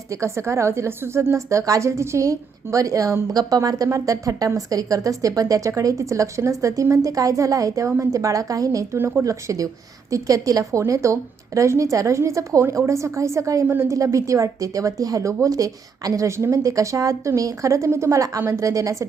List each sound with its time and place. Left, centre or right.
0.2 s a woman's voice: right
3.3 s a woman's voice: right